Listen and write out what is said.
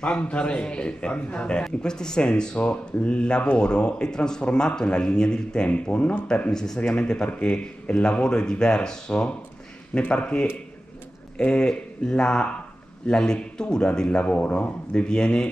Pantarei. In questo senso il lavoro è trasformato nella linea del tempo, non necessariamente perché il lavoro è diverso, né perché la lettura del lavoro diviene.